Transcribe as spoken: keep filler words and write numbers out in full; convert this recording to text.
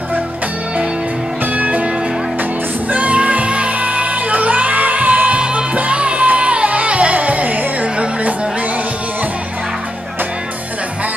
To spare your life of pain and misery. And I